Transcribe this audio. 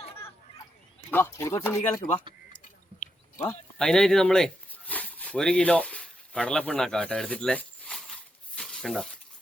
വാ, എനിക്ക് കുറച്ച് നീ കലക്ക്, വാ വാ. അതിനായിട്ട് നമ്മളെ 1 കിലോ കടലപ്പിണ്ണാക്കാട്ടോ എടുത്തിട്ടില്ലേ, കണ്ടോ?